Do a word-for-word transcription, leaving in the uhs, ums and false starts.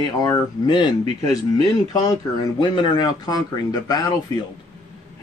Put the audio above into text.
Are men, because men conquer and women are now conquering the battlefield.